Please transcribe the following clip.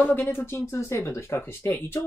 の解熱鎮痛成分と比較して、胃腸